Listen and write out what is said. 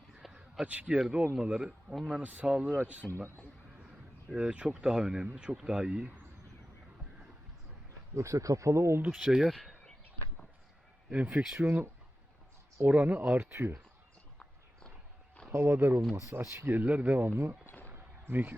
Açık yerde olmaları onların sağlığı açısından çok daha önemli, çok daha iyi. Yoksa kapalı oldukça yer enfeksiyon oranı artıyor. Havadar olması, açık yerler devamlı.